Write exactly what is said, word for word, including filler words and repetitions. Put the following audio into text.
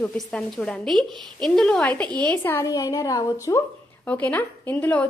చూపిస్తాను చూడండి. ఇందులో అయితే ఏ శారీ అయినా రావచ్చు, ఓకేనా? ఇందులో.